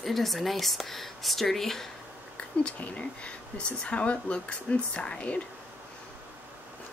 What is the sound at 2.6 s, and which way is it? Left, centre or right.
Speech, left.